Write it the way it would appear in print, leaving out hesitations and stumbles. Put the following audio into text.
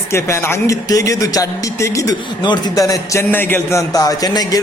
Fan ಅಂಗಿ ತೆಗೆದು, ಚಡ್ಡಿ ತೆಗೆದು ನೋಡ್ತಿದ್ದಾನೆ ಚೆನ್ನೈ ಗೆಲ್ತದಂತ. ಚೆನ್ನೈ.